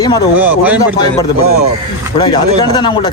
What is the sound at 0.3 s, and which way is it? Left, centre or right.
Speech, centre.